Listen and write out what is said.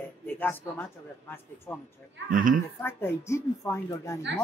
The gas chromatograph mass spectrometer, the fact that I didn't find organic